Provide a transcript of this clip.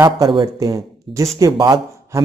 कर बैठते हैं, जिसके बाद